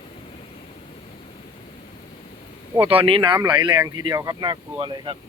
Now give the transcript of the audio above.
โอ้ตอนนี้น้ำไหลแรงทีเดียวครับน่ากลัวเลยครับ